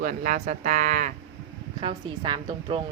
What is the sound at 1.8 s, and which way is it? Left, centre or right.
Speech, right.